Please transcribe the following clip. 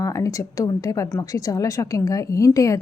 అని చెప్తూ ఉంటే పద్మాక్షి చాలా షాకింగ్గా ఏంటి అది?